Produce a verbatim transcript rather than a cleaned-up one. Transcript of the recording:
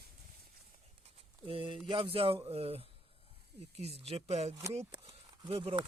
Е, Я взяв е, якийсь G P Group, вибрав.